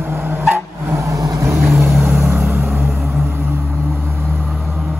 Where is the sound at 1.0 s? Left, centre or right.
Right.